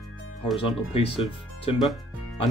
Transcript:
horizontal piece of timber.